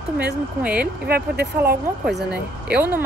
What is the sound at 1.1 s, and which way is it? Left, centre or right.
Speech, right.